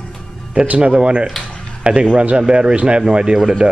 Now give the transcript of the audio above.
That's another one that I think runs on batteries, and I have no idea what it does.